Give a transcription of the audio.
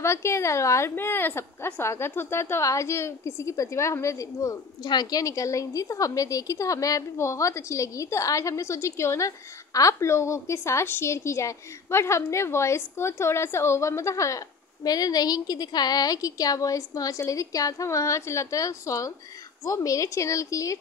बाबा के दरबार में सबका स्वागत होता है। तो आज किसी की प्रतिभा हमने वो झांकियाँ निकल रही थी तो हमने देखी तो हमें अभी बहुत अच्छी लगी। तो आज हमने सोची क्यों ना आप लोगों के साथ शेयर की जाए, बट हमने वॉइस को थोड़ा सा ओवर मतलब हाँ मैंने नहीं कि दिखाया है कि क्या वॉइस वहाँ चली थी, क्या था वहाँ चला था सॉन्ग, वो मेरे चैनल के लिए।